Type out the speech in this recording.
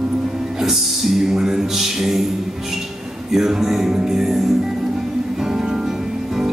I see you went and changed your name again.